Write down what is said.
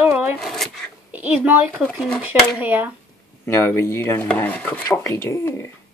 Alright. It is my cooking show here. No, but you don't know how to cook properly, do you?